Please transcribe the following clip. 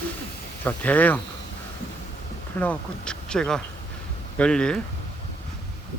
자, 대형 플라워 꽃 축제가 열릴.